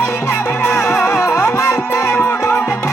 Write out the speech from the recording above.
लंगडं, मारते उडून.